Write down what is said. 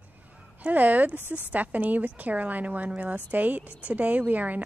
Hello, this is Stephanie with Carolina One Real Estate. Today we are in